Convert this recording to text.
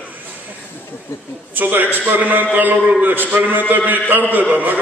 ცოტა ექსპერიმენტალური ექსპერიმენტები ტარდება, მაგრამ.